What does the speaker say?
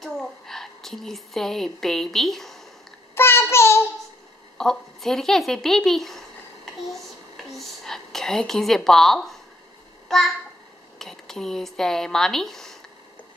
Can you say baby? Baby. Oh, say it again. Say baby. Baby. Good. Can you say ball? Ba. Good. Can you say mommy?